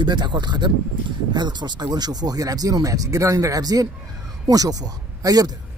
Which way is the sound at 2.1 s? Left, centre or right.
Right.